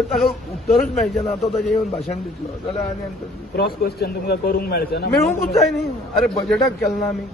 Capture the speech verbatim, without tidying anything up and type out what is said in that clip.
ताका उत्तरूच मेळचें ना, तो ताजें येवन भाशण दितलो जाल्यार आनी आनी क्रॉस क्वेश्चन तुमकां करूंक मेळचें ना. मेळूंकूच जाय न्ही. अरे, बजेटाक केलें ना आमी.